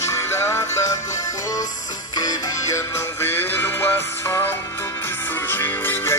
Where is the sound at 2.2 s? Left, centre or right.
Left.